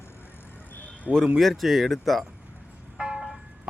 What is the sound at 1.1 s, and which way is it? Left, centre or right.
Speech, centre.